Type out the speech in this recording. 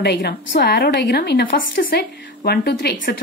Diagram. So arrow diagram in a first set 1, 2, 3 etc.